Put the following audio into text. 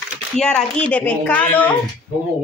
Y ahora aquí de pescado.